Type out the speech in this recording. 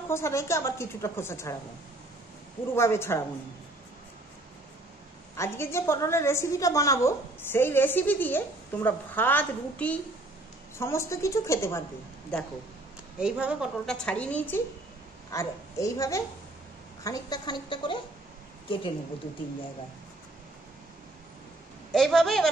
খোসা রেখে আবার কিছুটা খোসা ছাড়াবো, পুরোভাবে ছাড়াবো না। আজকে যে পটলের রেসিপিটা বানাবো সেই রেসিপি দিয়ে তোমরা ভাত, রুটি সমস্ত কিছু খেতে পারবে। দেখো এইভাবে পটলটা ছাড়িয়ে নিয়েছি, আর এইভাবে খানিকটা খানিকটা করে কেটে নেবো দু তিন জায়গায়। এইভাবে এবার।